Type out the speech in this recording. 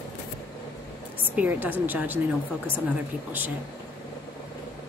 Spirit doesn't judge and they don't focus on other people's shit.